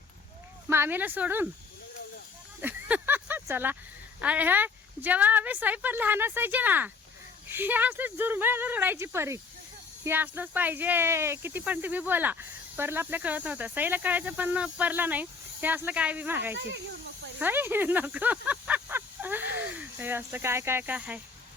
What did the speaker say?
मामीला सोडून चला. अरे हे, जेव्हा आम्ही सई पण लहान असायचे ना, हे असले झुरमुळ्याला रडायची परी. हे असलंच पाहिजे, किती पण तुम्ही बोला. परला आपल्या कळत नव्हतं, सईला कळायचं पण परला नाही. हे असलं काय बी मागायचे. होय, नको. हे असलं काय काय काय आहे.